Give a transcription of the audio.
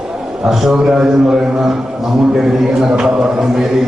അശോക് രാജ് എന്ന് പറയുന്ന മമ്മൂട്ടി അഭിനയിക്കുന്ന കഥാപാത്രം വേദിയിൽ.